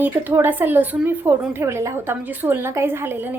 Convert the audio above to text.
इथं थोडासा लसूण मी फोडून ठेवलेला होता, म्हणजे सोलणं काही झालेलं नाही.